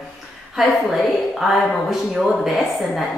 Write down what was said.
Hopefully, I'm wishing you all the best and that